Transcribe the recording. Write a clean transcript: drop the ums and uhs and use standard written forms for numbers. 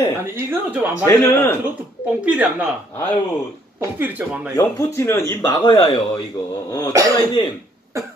아니 이거는 좀 안 맞아. 트로트 뽕필이 안 나. 아유, 뽕필이 좀 안 나. 영포티는 입 막아야 해요 이거. 짱아이님.